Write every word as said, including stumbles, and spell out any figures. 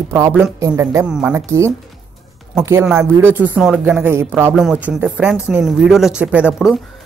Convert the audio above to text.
Problem ఏంటంటే మనకి ఒకవేళ నా వీడియో చూసిన వాళ్ళకి కనుక ఈ ప్రాబ్లం వచ్చి ఉంటే ఫ్రెండ్స్, నేను వీడియోలో చెప్పేటప్పుడు.